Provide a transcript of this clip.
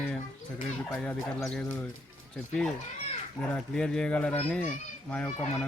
Secretary పై అధికారులకు ఏదో చెప్పి జర క్లియర్ చేయగలరని మా యొక్క మన.